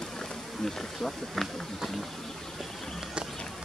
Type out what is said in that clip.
Mais sur ce soir, ça fait une pause, mais.